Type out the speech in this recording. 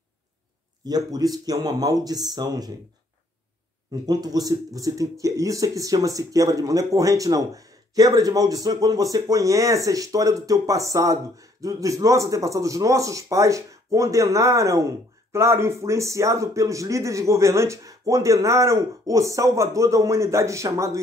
E é por isso que é uma maldição, gente. Enquanto você tem que... Isso é que se chama-se quebra de maldição. Não é corrente, não. Quebra de maldição é quando você conhece a história do teu passado, dos nossos antepassados, dos nossos pais condenaram, claro, influenciado pelos líderes governantes, condenaram o Salvador da humanidade chamado